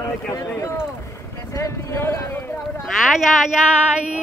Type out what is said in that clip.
Ay, ay, ay.